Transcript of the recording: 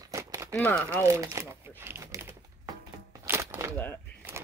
Nah, I always smell first. Look at that.